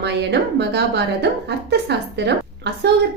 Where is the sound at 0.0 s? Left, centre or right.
Right.